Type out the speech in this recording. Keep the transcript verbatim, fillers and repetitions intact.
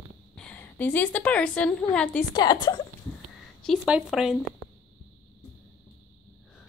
This is the person who had this cat. She's my friend.